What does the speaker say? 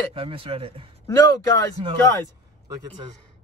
I misread it. No, guys, No. guys. Look, it says.